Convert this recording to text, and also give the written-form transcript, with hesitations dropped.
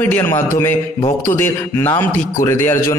মিডিয়ার মাধ্যমে ভক্তদের নাম ঠিক করে দেওয়ার জন্য।